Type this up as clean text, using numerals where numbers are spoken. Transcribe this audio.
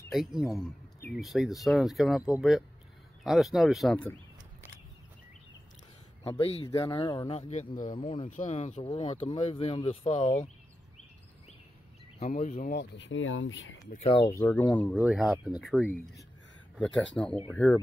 a.m. You can see the sun's coming up a little bit. I just noticed something. My bees down there are not getting the morning sun, so we're going to have to move them this fall. I'm losing lots of swarms because they're going really high up in the trees. But that's not what we're here about.